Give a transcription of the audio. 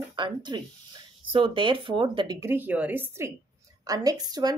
And 3. So therefore the degree here is 3. And next one,